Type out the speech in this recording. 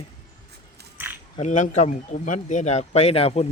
หันหลังกำกุมพันเตียดากไปหน้าพุ่น